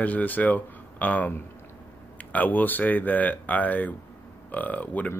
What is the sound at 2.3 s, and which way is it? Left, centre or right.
Speech, left.